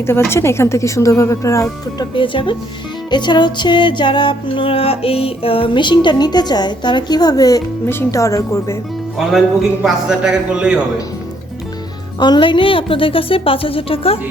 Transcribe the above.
দেখতে পাচ্ছেন, এখান থেকে সুন্দরভাবে আপনারা আউটপুটটা পেয়ে যাবেন। এছাড়া হচ্ছে যারা আপনারা এই মেশিনটা নিতে চায় তারা কিভাবে মেশিনটা অর্ডার করবে? অনলাইন বুকিং 5000 টাকা করলেই হবে। অনলাইনে আপনাদের কাছে 5000 টাকা।